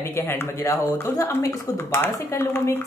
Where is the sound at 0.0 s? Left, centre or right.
Left.